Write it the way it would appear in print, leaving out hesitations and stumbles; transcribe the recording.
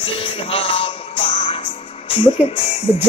Look at the